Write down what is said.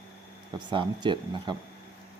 กับ 37 นะครับ